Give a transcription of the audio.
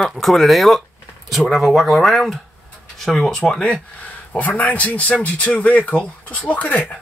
I'm coming in here, look, so we can have a waggle around, show you what's what in here. But for a 1972 vehicle, just look at it.